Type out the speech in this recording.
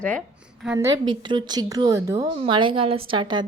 ಅಂದರೆ ಬಿತ್ತರು ಚಿಗುರು ಅದು ಮಳೆಗಾಲ ಸ್ಟಾರ್ಟ್.